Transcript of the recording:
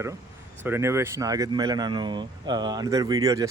So renovation ಆಗಿದ್ಮೇಲೆ ನಾನು another video.